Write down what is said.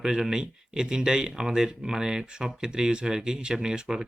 প্রয়োজন নেই। এই তিনটাই আমাদের মানে সব ক্ষেত্রে ইউজ হয় আর কি হিসাব নিকাশ করার।